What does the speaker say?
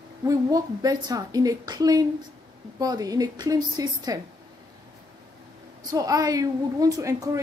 We work better in a clean body, in a clean system. So I would want to encourage.